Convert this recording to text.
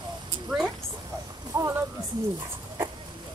Grapes, all of this moved.